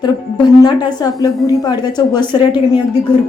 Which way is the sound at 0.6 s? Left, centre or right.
Centre.